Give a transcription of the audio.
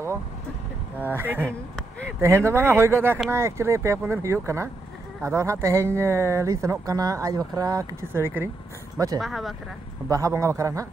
ᱛᱮᱦᱮᱧ ᱫᱚ ᱵᱟᱝᱟ, ᱦᱩᱭ ᱜᱚᱫ ᱟᱠᱟᱱᱟ, ᱮᱠᱪᱩᱭᱮᱞᱤ 3-4 ᱫᱤᱱ ᱦᱩᱭᱩᱜ ᱠᱟᱱᱟ᱾ ᱟᱫᱚ ᱱᱟᱦᱟᱜ ᱛᱮᱦᱮᱧ ᱞᱤᱧ ᱥᱮᱱᱚᱜ ᱠᱟᱱᱟ ᱟᱡ ᱵᱟᱠᱷᱨᱟ ᱠᱤᱪᱷᱩ ᱥᱟᱹᱲᱤ ᱠᱤᱨᱤᱧ, ᱵᱟᱪᱮ? ᱵᱟᱦᱟ ᱵᱟᱠᱷᱨᱟ᱾ ᱵᱟᱦᱟ ᱵᱚᱸᱜᱟ ᱵᱟᱠᱷᱨᱟ ᱱᱟᱦᱟᱜ᱾